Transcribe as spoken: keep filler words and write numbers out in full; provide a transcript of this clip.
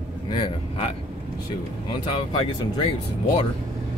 Yeah, hot. Shoot. On time, if I get some drinks, some water.